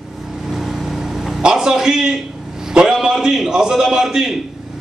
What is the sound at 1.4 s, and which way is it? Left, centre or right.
Speech, centre.